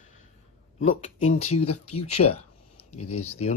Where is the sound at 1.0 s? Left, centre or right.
Left.